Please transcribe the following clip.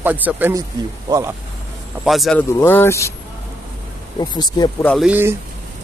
Pai do Céu permitiu. Olha lá. Rapaziada do lanche. Tem um fusquinha por ali.